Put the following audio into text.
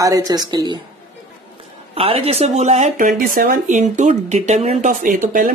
RHS के लिए। RHS से बोला है 27 into determinant of A, तो पहले।